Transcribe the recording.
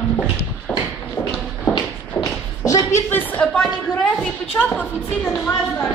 Вже підпис пані Гереги і печатка офіційно не має значення.